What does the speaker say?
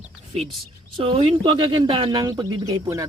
feeds. So yun po ang kagandahan ng pagbibigay po natin.